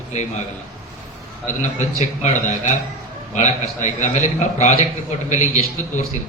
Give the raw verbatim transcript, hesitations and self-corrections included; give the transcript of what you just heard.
Claim ಆಗಲ್ಲ. ಅದನ್ನ ಬಂದು ಚೆಕ್ ಮಾಡಿದಾಗ ಬಹಳ ಕಷ್ಟ ಆಗಿದೆ. ಆಮೇಲೆ ನಿಮ್ಮ ಪ್ರಾಜೆಕ್ಟ್ ರಿಪೋರ್ಟ್ ಮೇಲೆ ಎಷ್ಟು ತೋರಿಸಿರ್ತೀರಿ.